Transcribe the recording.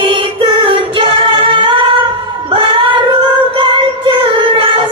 Kejam, baru kan cerah.